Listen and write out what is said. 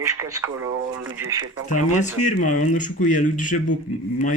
Mieszkać, skoro ludzie się tam Tam jest gromadzą? firma, on oszukuje ludzi, że Bóg ma.